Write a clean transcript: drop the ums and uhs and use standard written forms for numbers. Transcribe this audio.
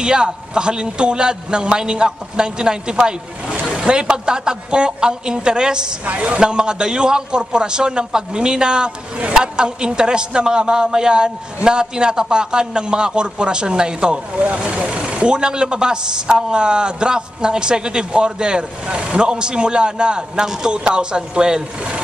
Kahalintulad ng Mining Act of 1995 na ipagtatagpo ang interes ng mga dayuhang korporasyon ng pagmimina at ang interes ng mga mamamayan na tinatapakan ng mga korporasyon na ito. Unang lumabas ang draft ng executive order noong simula na ng 2012.